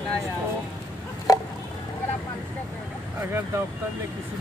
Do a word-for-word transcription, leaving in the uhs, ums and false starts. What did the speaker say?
अगर डॉक्टर ने किसी।